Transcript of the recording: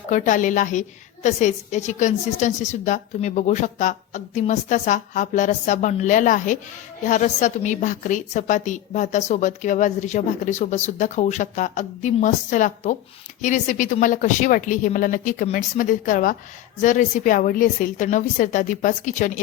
Cut आलेला आहे. तसेच याची कन्सिस्टन्सीसुद्धा तुम्ही बघू शकता. अगदी मस्त असा हा आपला रस्सा बनलेला आहे. ह्या रस्सा तुम्ही भाकरी, चपाती, भातासोबत किंवा बाजरीच्या भाकरीसोबत सुद्धा खाऊ शकता. अगदी मस्त लागतो. ही रेसिपी तुम्हाला कशी वाटली हे मला नक्की कमेंट्समध्ये कळवा. जर रेसिपी आवडली असेल तर न विसरता दीपाज किचन.